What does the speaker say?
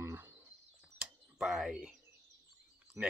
By